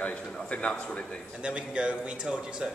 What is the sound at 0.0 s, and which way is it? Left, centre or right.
A man's voice, left.